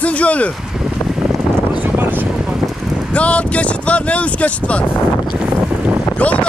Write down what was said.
Ölü. Ne alt geçit var ne üst geçit var. Yolu da